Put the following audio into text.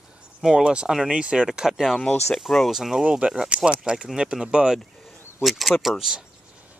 more or less underneath there to cut down most that grows, and the little bit that's left I can nip in the bud with clippers.